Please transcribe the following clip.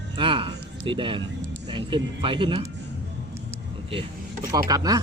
สีแดงแดงขึ้นไฟขึ้นนะ โอเค ประกอบกลับนะ